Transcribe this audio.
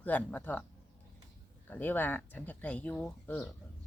พื่อนว่าเถาะ ก็เลยว่าฉันอยากได้อยู่ เออ